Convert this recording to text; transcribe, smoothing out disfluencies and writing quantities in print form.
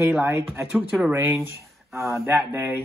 Klite. I took to the range that day.